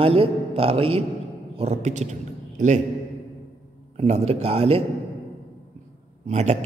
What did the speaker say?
കാല് തറയിൽ ഉറപ്പിച്ചിട്ടുണ്ട് അല്ലേ? കണ്ടോ? എന്നിട്ട് കാല് മടക്കി.